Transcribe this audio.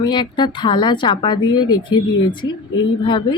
আমি একটা থালা চাপা দিয়ে রেখে দিয়েছি। এইভাবে।